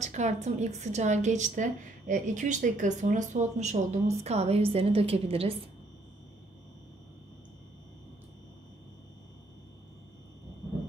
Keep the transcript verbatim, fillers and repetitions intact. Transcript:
Çıkarttım. İlk sıcağı geçti. iki üç dakika sonra soğutmuş olduğumuz kahveyi üzerine dökebiliriz.